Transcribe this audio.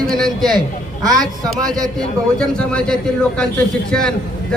विनंती आहे, आज समाजातील, बहुजन समाजातील लोकांचं शिक्षण.